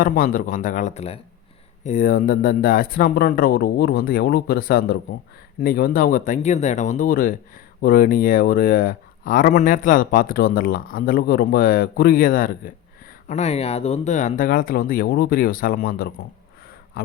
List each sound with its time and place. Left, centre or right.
0.0 s speech: left